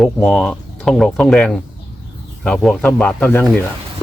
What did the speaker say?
กหม้อทองดอกทองแดง ครับ พวกทำบาปทำหยังนี่ล่ะ